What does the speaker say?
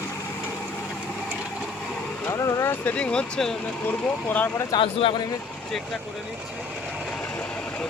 তাহলে রোটার সেটিং হচ্ছে, মানে করবো, করার পরে চার্জ দেবো। এখন এমনি চেকটা করে নিচ্ছি। তো।